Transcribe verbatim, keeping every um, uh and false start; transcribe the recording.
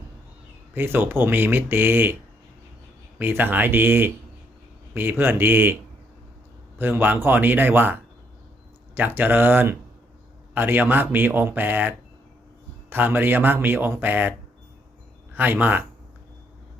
ภิกษุผู้มีมิตรดี มีสหายดี มีเพื่อนดี พึงหวังข้อนี้ได้ว่า จักเจริญ อริยมรรคมีองค์แปด ทำอริยมรรคมีองค์แปด ให้มาก